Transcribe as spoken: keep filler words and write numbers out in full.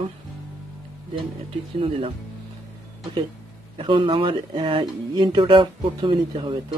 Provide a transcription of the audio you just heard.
দেন একটি চিহ্ন দিলাম। ওকে, এখন আমার ইন্ট্রোটা প্রথমে নিতে হবে। তো।